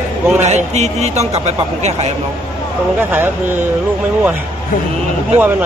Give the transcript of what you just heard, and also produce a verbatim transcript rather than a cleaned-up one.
วงในที่ที่ต้องกลับไปปรับปรุงแก้ไขครับน้อง ปรับปรุงแก้ไขก็คือลูกไม่มั่ว มั่วไปหน่อย